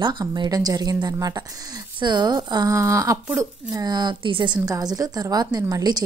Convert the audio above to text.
అమ్మేయడం జరిగిందనమాట. సో అప్పుడు తీసేసిన గాజులు తర్వాత నేను మళ్ళీ.